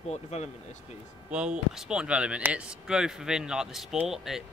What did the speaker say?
Sport development is, please? Well, sport development, it's growth within like the sport. It